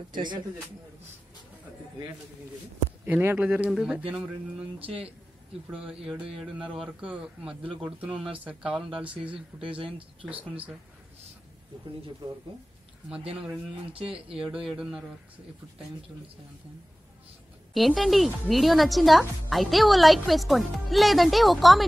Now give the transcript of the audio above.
ఎన్ని గంటలు జరిగింది? మధ్యాహ్నం 2 నుంచి ఇప్పుడు 7, 7:30 వరకు మధ్యలో కొడుతూనే ఉన్నారు సార్. కావాలంటే వాళ్ళు సీసీ ఫుటేజ్ అయినా చూసుకోండి సార్. ఎప్పటి నుంచి ఎప్పటి వరకు? మధ్యాహ్నం 2 నుంచి 7, 7:30 వరకు సార్. ఇప్పుడు టైం చూడండి సార్ అంతే. ఏంటండి, వీడియో నచ్చిందా? అయితే ఓ లైక్ వేసుకోండి, లేదంటే ఓ కామెంట్.